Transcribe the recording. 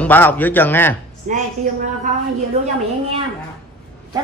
Bảo học giữa chừng ha. Nè tiền con vừa đưa cho mẹ nha.